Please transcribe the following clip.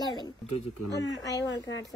Lemon. Lemon. I want to add.